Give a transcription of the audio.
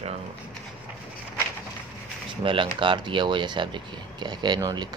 इसमें अलंकार दिया हुआ है, जैसे आप देखिए क्या क्या इन्होंने लिखा।